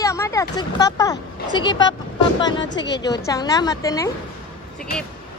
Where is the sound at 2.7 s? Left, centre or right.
Left.